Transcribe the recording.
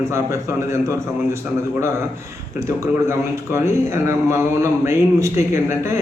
ఆపేస్తాం అనేది ఎంతవరకు సమంజసం అన్నది కూడా ప్రతి ఒక్కరు కూడా గమనించుకోవాలి. అండ్ మనలో ఉన్న మెయిన్ మిస్టేక్ ఏంటంటే.